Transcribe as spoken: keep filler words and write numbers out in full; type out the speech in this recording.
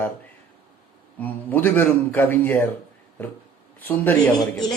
முதுபெரும் கவிஞர் சுந்தரி அவர்கள்.